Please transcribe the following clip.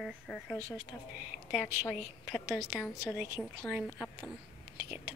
or hose or stuff, they actually put those down so they can climb up them to get to.